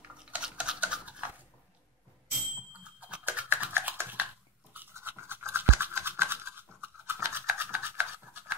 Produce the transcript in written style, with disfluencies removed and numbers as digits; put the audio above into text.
(no speech)